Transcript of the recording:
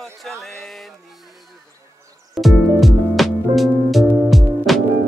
चले नील।